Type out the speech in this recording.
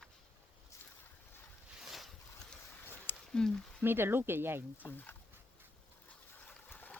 มีแต่ลูกใหญ่ๆจริงๆ